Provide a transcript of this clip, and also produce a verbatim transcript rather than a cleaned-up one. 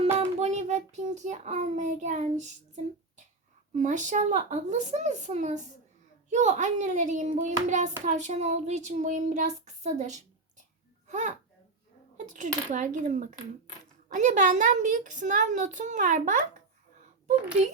Ben Bonnie ve Pinky'yi almaya gelmiştim. Maşallah ablası mısınız? Yo, anneleriyim. Boyum biraz tavşan olduğu için boyum biraz kısadır. Ha. Hadi çocuklar gidin bakalım. Anne, benden büyük sınav notum var bak. Bu büyük.